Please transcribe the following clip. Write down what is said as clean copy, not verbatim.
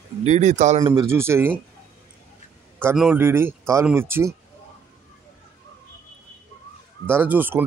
DD తాళండి మీరు చూసేయి. Kurnool DD తాలు మిర్చి ధర చూసుకుంటే.